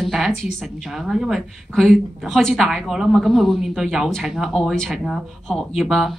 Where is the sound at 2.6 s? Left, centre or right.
Centre.